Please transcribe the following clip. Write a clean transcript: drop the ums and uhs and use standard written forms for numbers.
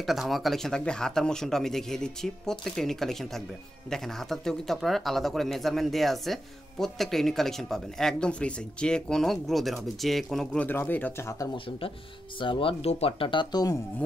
একটা ধামা কালেকশন থাকবে। হাতার মোশনটা আমি দেখিয়ে দিচ্ছি, প্রত্যেকটা ইউনিক কালেকশন থাকবে। দেখেন হাতাতেও কিন্তু আপনার আলাদা করে মেজারমেন্ট দেওয়া আছে, প্রত্যেকটা ইউনিক কালেকশন পাবেন, একদম ফ্রি সাইজ, যে কোনো গ্রোদের হবে, যে কোনো গ্রোদের হবে। এটা হচ্ছে হাতার মোশনটা। সালোয়ার দোপাট্টাটা তো।